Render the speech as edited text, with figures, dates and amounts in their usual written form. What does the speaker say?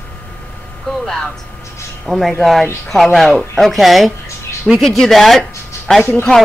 Call out. Oh my God, call out. Okay. We could do that. I can call.